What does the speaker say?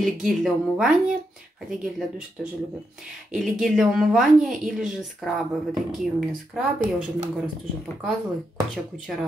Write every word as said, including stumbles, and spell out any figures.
Или гель для умывания, хотя гель для душа тоже люблю. Или гель для умывания, или же скрабы. Вот такие у меня скрабы, я уже много раз тоже показывала, их куча-куча раз.